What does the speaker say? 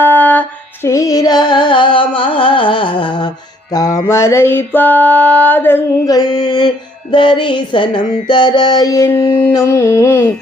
ஸ்ரீராமா, தாமரை பாதங்கள் தரிசனம் தர இன்னும்.